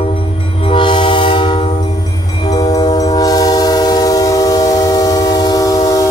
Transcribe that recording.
(no speech)